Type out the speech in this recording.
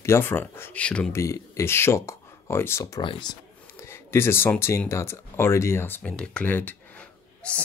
Biafra shouldn't be a shock or a surprise. This is something that already has been declared.